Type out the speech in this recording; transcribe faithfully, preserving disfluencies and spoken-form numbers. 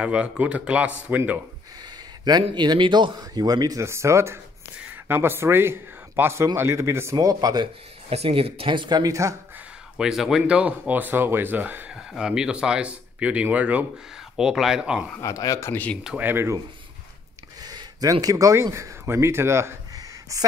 Have a good glass window. Then in the middle, you will meet the third, number three bathroom, a little bit small, but I think it's ten square meter, with a window, also with a, a middle size built-in wardrobe, all applied on, and air conditioning to every room. Then keep going, we meet the